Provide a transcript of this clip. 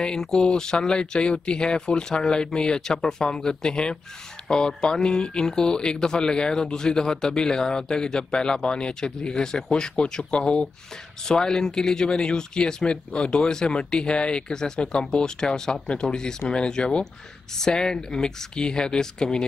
इनको सनलाइट चाहिए होती है, फुल सनलाइट में ये अच्छा परफॉर्म करते हैं। और पानी इनको एक दफ़ा लगाएं तो दूसरी दफ़ा तभी लगाना होता है कि जब पहला पानी अच्छे तरीके से खुश्क हो चुका हो। सॉइल इनके लिए जो मैंने यूज़ की है इसमें दो हिस्से मिट्टी है, एक हिस्सा इसमें कंपोस्ट है और साथ में थोड़ी सी इसमें मैंने जो है वो सैंड मिक्स की है। तो इस कम्बिनेशन।